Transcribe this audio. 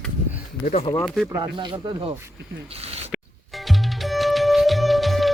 મેં તો સવારથી પ્રાર્થના કરતો હતો.